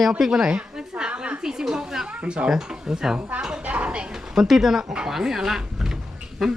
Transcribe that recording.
เอาปิ๊กมาไหน วันเสาร์วัน46แล้ว วันเสาร์ วันเสาร์ มันติดแล้วนะ ขวางเนี่ยละ มัน